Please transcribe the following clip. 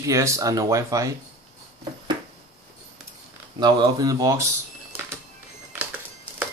GPS and Wi-Fi. Now we open the box.